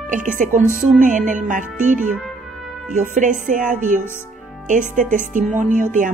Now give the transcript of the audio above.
El que se consume en el martirio y ofrece a Dios este testimonio de amor.